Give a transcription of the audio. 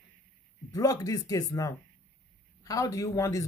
Block this case now. How do you want this?